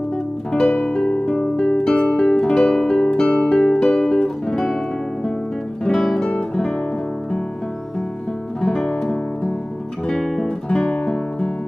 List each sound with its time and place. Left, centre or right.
0.8 s music: centre
3.3 s music: left
3.5 s guitar: centre
8.5 s music: centre
10.0 s guitar: centre
10.7 s guitar: left